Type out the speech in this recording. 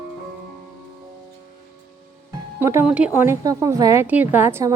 মোটামুটি অনেক রকম ভ্যারাইটির গাছ আমার।